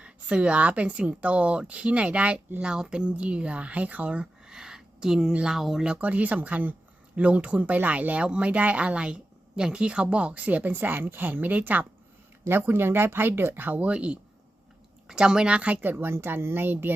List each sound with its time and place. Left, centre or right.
0.0 s speech: centre
4.4 s a sound: centre
5.3 s speech: centre
5.5 s speech: centre
5.8 s speech: right